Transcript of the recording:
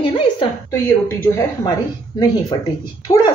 ना इस तरह, तो ये रोटी जो है हमारी नहीं फटेगी। थोड़ा।